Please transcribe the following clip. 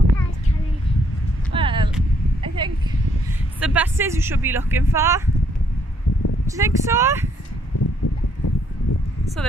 Well, I think it's the buses you should be looking for. Do you think so? So